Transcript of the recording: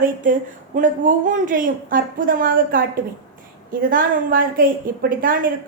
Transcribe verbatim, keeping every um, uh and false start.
வைத்து உனக்கு ஒவ்வொன்றையும் அற்புதமாக காட்டுவேன். இதுதான் உன் வாழ்க்கை, இப்படித்தான் இருக்கும்.